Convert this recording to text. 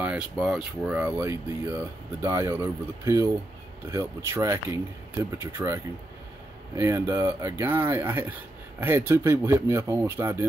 Bias box where I laid the diode over the pill to help with tracking, temperature tracking. And a guy, I had two people hit me up almost identical.